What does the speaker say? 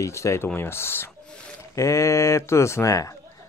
いきたいと思います。ですね。